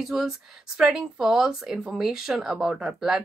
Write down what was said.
Individuals spreading false information about our platform.